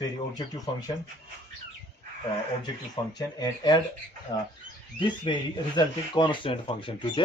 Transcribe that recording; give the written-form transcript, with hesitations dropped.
Objective function and add this very resulting constant function to the.